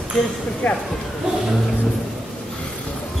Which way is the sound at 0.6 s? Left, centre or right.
Left.